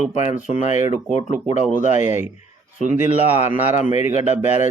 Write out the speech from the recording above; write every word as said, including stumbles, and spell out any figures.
Point సున్నా ఏడు కోట్లు కూడా వృధా అయ్యాయి. సుందిళ్ల, అన్నారం, మేడిగడ్డ బ్యారేజ్.